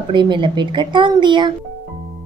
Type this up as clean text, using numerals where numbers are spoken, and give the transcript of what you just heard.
कपड़े में लपेटकर टांग दिया।